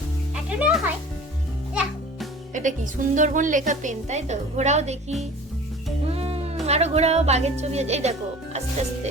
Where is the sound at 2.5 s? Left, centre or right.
Right.